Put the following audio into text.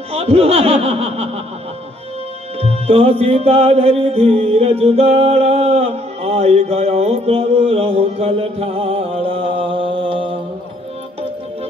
कह सीता धरि धीरज गाड़ा, आय गयो प्रभु रहो खल ठाड़ा।